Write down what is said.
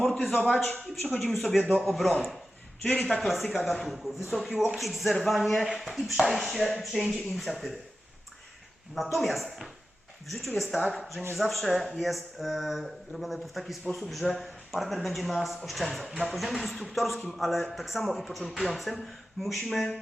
Amortyzować i przechodzimy sobie do obrony. Czyli ta klasyka gatunku. Wysoki łokieć, zerwanie i przejście, i przejęcie inicjatywy. Natomiast w życiu jest tak, że nie zawsze jest robione to w taki sposób, że partner będzie nas oszczędzał. Na poziomie instruktorskim, ale tak samo i początkującym, musimy